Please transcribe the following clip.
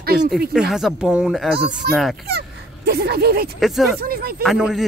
It has a bone as a snack. This is my favorite. This one is my favorite. I know what it